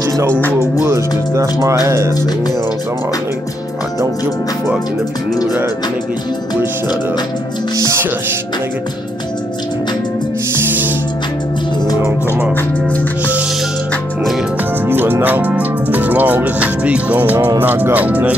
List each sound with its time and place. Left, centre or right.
0.3 s music: left
0.7 s music: right
1.9 s speech: right
14.9 s speech: right
17.6 s music: right